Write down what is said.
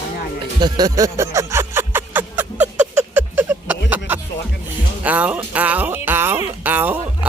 โอ้ยจะเป็นสอนกันดีเนาะ เอาเอาเอาเอา